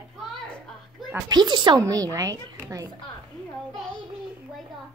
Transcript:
Peach is so mean, right? Like.